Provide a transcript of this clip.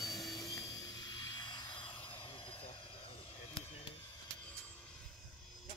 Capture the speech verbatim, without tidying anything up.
It gets off the ground, as heavy as that is.